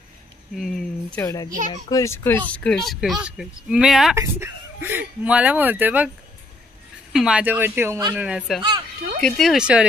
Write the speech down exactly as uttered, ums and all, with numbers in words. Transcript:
हम्म, छोडा छोडा, खुश खुश खुश खुश खुश. मी हा, मला बोलतोय बघ, माझ्यावर ठेव म्हणून असं. किती हुशार.